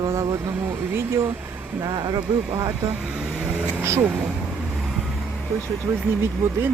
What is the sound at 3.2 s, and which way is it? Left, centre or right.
Vehicle, centre.